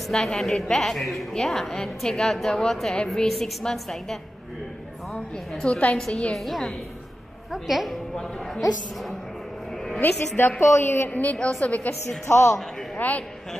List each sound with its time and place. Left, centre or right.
0.1 s a woman's voice: centre
5.7 s a woman's voice: left
6.4 s a woman's voice: centre
9.9 s a woman's voice: left
10.6 s a man's voice: left
11.1 s a woman's voice: left
12.3 s a man's voice: left
12.9 s a man's voice: left